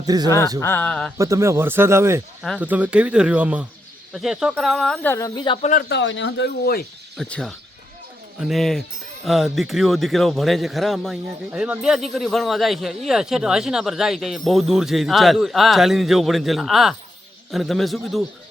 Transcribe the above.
30 જણા છો. હા. પણ તમે વરસાદ આવે તો તમે કેવી રીતે રહ્યો આમાં? પછી છોકરા અંદર ને બીજા પલળતા હોય ને અંદર એવું હોય. અચ્છા, અને દીકરીઓ દીકરાઓ ભણે છે ખરા આમાં અહીંયા કઈ? હવે એમાં બે દીકરી ભણવા જાય છે, એ છે તો હસીના પર જાય તે. બહુ દૂર છે એથી. હા, દૂર, હા. ચાલીને જવું પડે ને ચાલીને. હા. અને તમે શું કીધું?